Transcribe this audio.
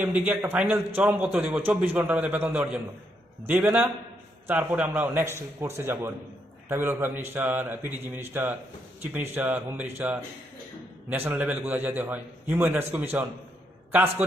MDK একটা final চরমপত্র দিব 24 ঘন্টার মধ্যে বেতন দেওয়ার জন্য। দেবে না, তারপরে আমরা নেক্সট কোর্সে যাবো আর কি। Tribal welfare minister, PTG minister, chief minister, home minister, national level কোথায় যেতে হয়, human rights commission কাজ করে।